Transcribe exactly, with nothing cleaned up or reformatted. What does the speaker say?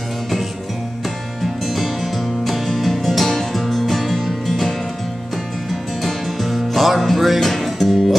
I was wrong. Heartbreak.